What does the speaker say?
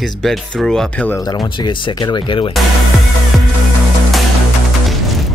His bed threw up pillows. I don't want you to get sick. Get away, get away.